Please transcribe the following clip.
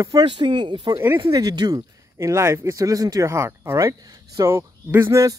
The first thing for anything that you do in life is to listen to your heart, all right? So business,